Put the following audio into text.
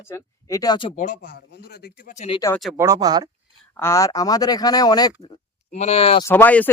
এটা হচ্ছে বড় পাহাড় বন্ধুরা, দেখতে পাচ্ছেন এটা হচ্ছে বড় পাহাড়। আর আমাদের এখানে অনেক মানে সবাই এসে।